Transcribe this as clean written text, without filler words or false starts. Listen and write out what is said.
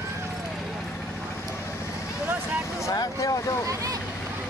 साइड تے ہو جاؤ۔